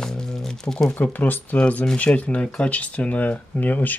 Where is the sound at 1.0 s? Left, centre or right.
Left.